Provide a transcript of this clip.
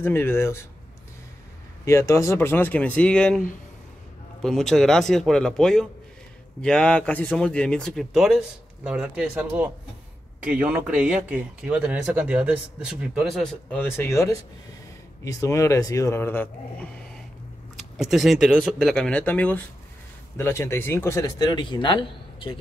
De mis videos. Y a todas esas personas que me siguen, pues muchas gracias por el apoyo. Ya casi somos 10,000 suscriptores. La verdad que es algo que yo no creía que iba a tener esa cantidad de suscriptores o de seguidores. Y estoy muy agradecido, la verdad. Este es el interior de la camioneta, amigos. Del 85 es el estéreo original. Chequen.